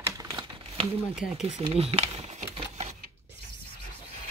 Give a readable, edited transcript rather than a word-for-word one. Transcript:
Look at my cat kissing me.